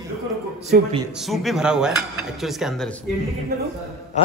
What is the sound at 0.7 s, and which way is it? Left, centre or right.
Speech, right.